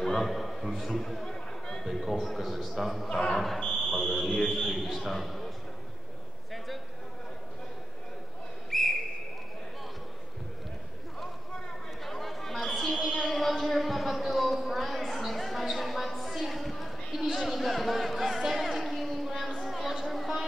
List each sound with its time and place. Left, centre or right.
0.0 s a man's voice: centre
1.2 s chatter: centre
1.9 s a man's voice: centre
3.1 s speech: centre
3.3 s a man's voice: centre
8.6 s a sound: centre
12.0 s chatter: centre
13.2 s a sound: centre